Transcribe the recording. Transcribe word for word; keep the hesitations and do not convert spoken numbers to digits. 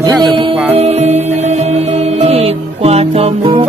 Kwa.